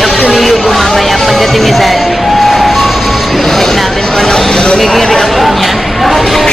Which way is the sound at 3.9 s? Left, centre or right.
Centre.